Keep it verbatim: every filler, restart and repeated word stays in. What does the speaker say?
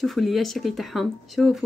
شوفوا لي الشكل تاعهم، شوفوا.